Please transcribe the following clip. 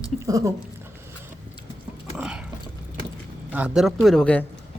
হাতে রক্ত বেরোবো কে?